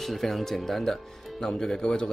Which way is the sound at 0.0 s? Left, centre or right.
Centre.